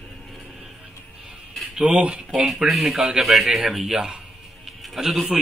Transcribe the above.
तो कंपोनेंट निकाल के बैठे हैं भैया। अच्छा दोस्तों।